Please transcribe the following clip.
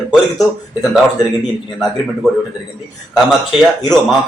కోరికతో ఇతను రావడం జరిగింది. ఈయనకి నేను అగ్రిమెంట్ కూడా ఇవ్వడం జరిగింది. కామాక్షయ్య హీరో మా.